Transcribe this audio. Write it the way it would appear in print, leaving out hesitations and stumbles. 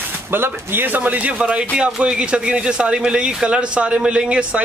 मतलब ये समझ लीजिए वैरायटी आपको एक ही छत के नीचे सारी मिलेगी, कलर सारे मिलेंगे, साइज।